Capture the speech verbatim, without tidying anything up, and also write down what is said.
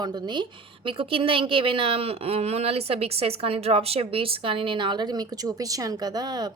ఉంటుంది. మీకు కింద ఇంకేమైనా Mona Lisa big size కానీ, drop shape beads కానీ నేను ఆల్రెడీ మీకు చూపించాను కదా.